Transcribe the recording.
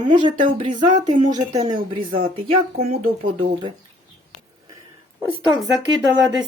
Можете обрізати, можете не обрізати, як кому до вподоби. Ось так закидала десь.